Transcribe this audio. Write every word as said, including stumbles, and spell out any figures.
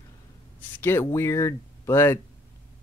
It's get weird, but